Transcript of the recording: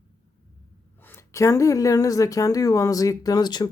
Kendi ellerinizle kendi yuvanızı yıktığınız için.